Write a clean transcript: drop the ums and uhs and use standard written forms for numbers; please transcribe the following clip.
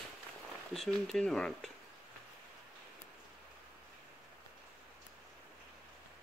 Zoomed in or out?